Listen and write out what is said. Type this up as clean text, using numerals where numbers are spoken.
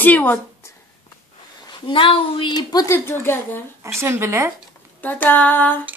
See what? Now we put it together. Assemble it. Ta-da!